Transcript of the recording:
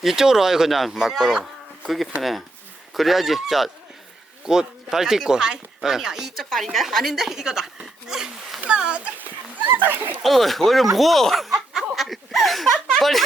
이쪽으로 와요, 그냥 막 걸어. 그게 편해. 그래야지. 자, 꽃 발 딛고. 발. 예. 아니야, 이쪽 발인가요? 아닌데 이거다. 하나, 둘. 어, 왜 이리 무거워? 빨리.